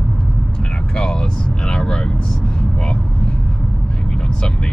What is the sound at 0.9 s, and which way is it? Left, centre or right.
Speech, centre.